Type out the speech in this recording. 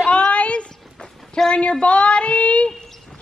Eyes, turn your body.